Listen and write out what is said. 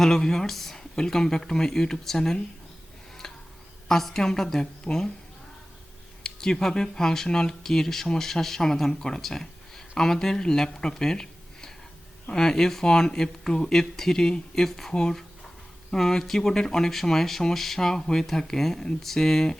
Hello viewers, welcome back to my YouTube channel. আজকে আমরা দেখব কিভাবে ফাংশনাল কির সমস্যার সমাধান করা যায়। আমাদের ল্যাপটপের F1, F2, F3, F4 কিবোর্ডের অনেক সময় সমস্যা হয়ে থাকে যে।